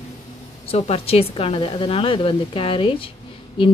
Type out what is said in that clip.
So பர்ச்சேஸ்க்கானது, அதனால் அது வந்து கேரேஜ்.